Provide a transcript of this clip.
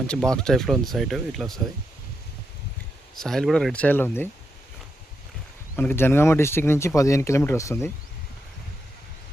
మంచి బాక్స్ టైప్లో ఉంది సైట్, ఇట్లా వస్తుంది. సాయిల్ కూడా రెడ్ సాయిల్లో ఉంది. మనకి జనగామ డిస్టిక్ నుంచి 15 కిలోమీటర్ వస్తుంది.